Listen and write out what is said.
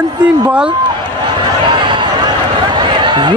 अन्तिम बल।